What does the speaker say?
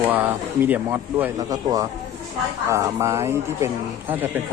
มีเดียมมอสด้วย แล้วก็ตัว ไม้ที่เป็นถ้าจะเป็น